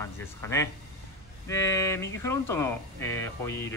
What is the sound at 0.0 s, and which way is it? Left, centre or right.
Speech, centre.